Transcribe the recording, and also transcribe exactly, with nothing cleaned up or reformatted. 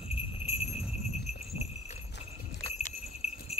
(no speech)